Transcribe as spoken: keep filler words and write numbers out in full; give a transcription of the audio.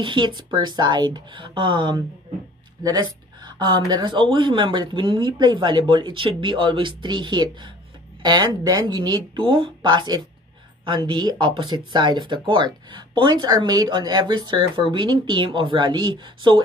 Hits per side. Um, let us um, let us always remember that when we play volleyball, it should be always three hit. And then you need to pass it on the opposite side of the court. Points are made on every serve for winning team of rally. So